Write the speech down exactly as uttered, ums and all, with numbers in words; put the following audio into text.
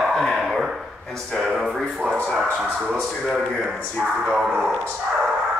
The handler instead of reflex action. So let's do that again and see if the dog looks.